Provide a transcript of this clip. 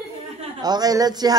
Okay, let's see.